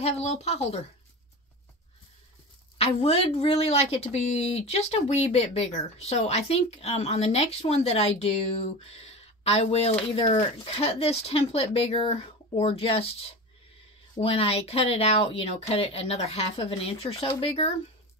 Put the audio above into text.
Have a little potholder. I would really like it to be just a wee bit bigger. So I think on the next one that I do, I will either cut this template bigger or just when I cut it out, you know, cut it another half of an inch or so bigger.